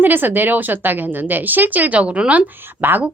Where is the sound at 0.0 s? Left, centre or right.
Right.